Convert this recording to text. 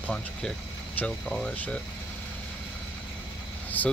Punch, kick, choke, all that shit. So